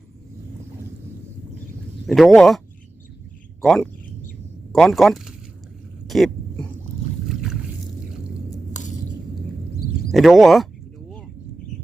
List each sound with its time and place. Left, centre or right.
2.0 s speech: centre
3.6 s speech: centre
6.1 s a sound: centre
7.3 s boat: centre
8.7 s a sound: left
10.1 s speech: centre